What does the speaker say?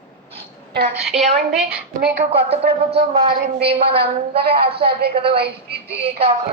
ఏమండి, మీకు కొత్త ప్రభుత్వం మారింది, మనందరి ఆశ అదే కదా, వైసీపీ కాకుండా.